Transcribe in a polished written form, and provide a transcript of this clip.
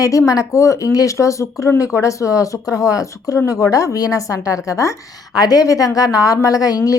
ఇది మనకు ఇంగ్లీష్లో శుక్రుణ్ణి కూడా శుక్రుణ్ణి కూడా వీనస్ అంటారు కదా. అదేవిధంగా నార్మల్గా ఇంగ్లీష్.